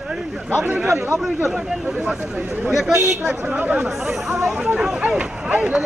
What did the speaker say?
లోపల.